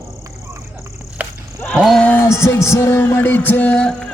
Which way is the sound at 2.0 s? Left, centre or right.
Left.